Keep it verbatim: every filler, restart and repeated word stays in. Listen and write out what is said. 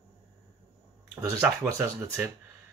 Does exactly what it says on the tin.